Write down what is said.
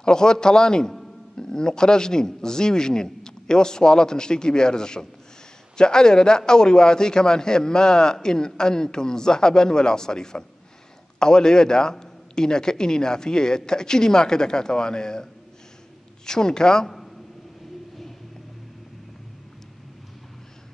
خۆ تەڵا نین، نوقرەش نین، زیویش نین، ئێوە سواڵەتن، شتێکی بێئەرزشن. جا ئەلێرەدا ئەو ڕیوایەتەی کەمان هەیە ما إن أنتم ذهبا ولا صريفا، ئەوە لەوێدا ئینەکە ئینی نافیەیە، تەئکیدی ماکە دەکاتەوانەیە، چونکە.